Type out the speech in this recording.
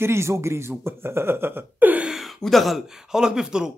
قريزو قريزو. ودخل هؤلاء بيفطروا.